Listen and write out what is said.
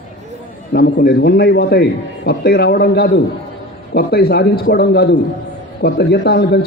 నమ్మకం లేదు. ఉన్నాయి పోతాయి, కొత్తవి రావడం కాదు, కొత్తవి సాధించుకోవడం కాదు, కొత్త జీతాలను పెంచు.